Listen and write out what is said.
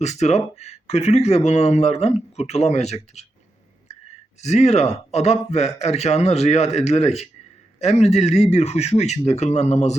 ıstırap, kötülük ve bunalımlardan kurtulamayacaktır. Zira adab ve erkanına riayet edilerek emredildiği bir huşu içinde kılınan namazın